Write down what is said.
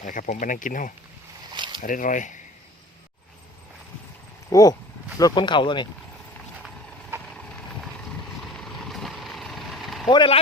นะครับผมไปนั่งกินห้อง อร่อย โอ้รถคนเข่าตัวนี้ โอ้ได้หลาย